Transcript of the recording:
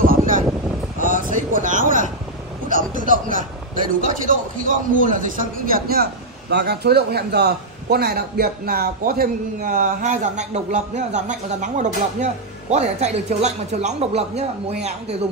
Ẩm này, sấy quần áo này, hút ẩm tự động này, đầy đủ các chế độ. Khi các bác mua là dịch sang tiếng Việt nhá. Và cả chế độ hẹn giờ. Con này đặc biệt là có thêm hai dàn lạnh độc lập nhá, dàn lạnh và dàn nóng và độc lập nhá. Có thể chạy được chiều lạnh và chiều nóng độc lập nhá. Mùa hè cũng thể dùng.